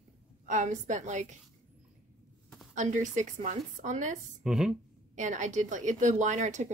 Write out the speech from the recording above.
Spent like under 6 months on this. Mm-hmm. And I did like the line art took